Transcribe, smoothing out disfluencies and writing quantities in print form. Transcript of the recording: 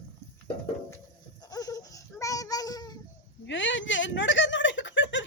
ನೋಡ್ಕ ನೋಡಿ.